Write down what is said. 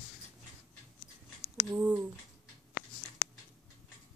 Ooh.